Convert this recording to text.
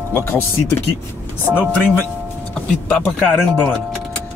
Colocar o cinto aqui, senão o trem vai apitar pra caramba, mano.